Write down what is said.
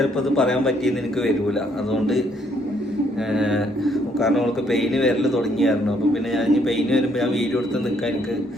ചിലപ്പോൾ ഇത് പറയാൻ പറ്റിയെന്ന് എനിക്ക് വരൂല. അതുകൊണ്ട് കാരണം അവൾക്ക് പെയിന് വരൽ തുടങ്ങിയായിരുന്നു. അപ്പോൾ പിന്നെ ഞാൻ ഇനി പെയിന് വരുമ്പോൾ ഞാൻ വീഡിയോ എടുത്ത് നിൽക്കാൻ എനിക്ക്.